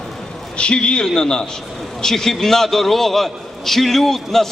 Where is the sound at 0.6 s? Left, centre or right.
Centre.